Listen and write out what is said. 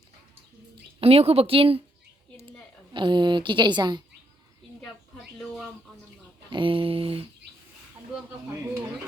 อามิวคือบ่กิน กินแล้ว เออกินกับอีสาน กินกับผัดรวมเอาน้ำหมาตา เออ ผัดรวมกับผักบุ้ง